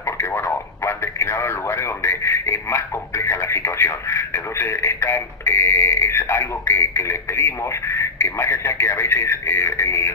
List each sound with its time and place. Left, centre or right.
0.8 s speech: left